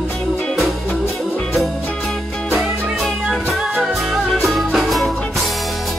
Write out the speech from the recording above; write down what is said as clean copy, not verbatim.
Baby, I love you.